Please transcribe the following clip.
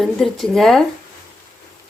வெந்துருச்சுங்க.